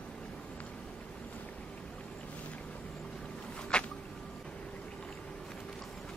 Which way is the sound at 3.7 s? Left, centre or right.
Centre.